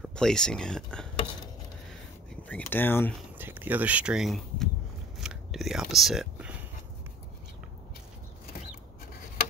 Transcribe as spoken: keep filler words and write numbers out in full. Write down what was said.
Replacing it. You can bring it down, take the other string, do the opposite.